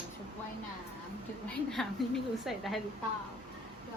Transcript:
ชุดว่ายน้ำชุดว่ายน้ำนี่ไม่รู้ใส่ได้หรือเปล่า